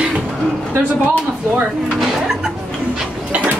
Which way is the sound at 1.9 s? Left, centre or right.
Centre.